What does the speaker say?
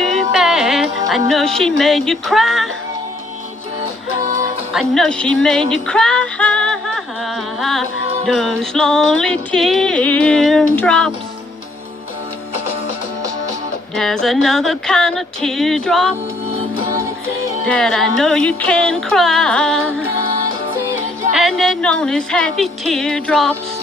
Bad. I know she made you cry. I know she made you cry. Those lonely teardrops. There's another kind of teardrop that I know you can cry, and they're known as happy teardrops.